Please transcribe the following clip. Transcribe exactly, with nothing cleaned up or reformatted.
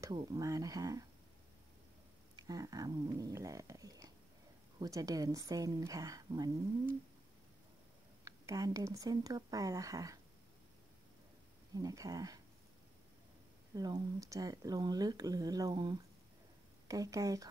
ถูกมานะคะ อ่ามุมนี้เลย ครูจะเดินเส้นค่ะเหมือน การเดินเส้นทั่วไปละค่ะ นี่นะคะ ลงจะลงลึกหรือลง ใกล้ๆ